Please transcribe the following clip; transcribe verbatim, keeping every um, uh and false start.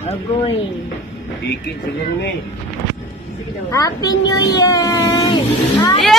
Agoy. Dikit siguro ni. Happy New Year!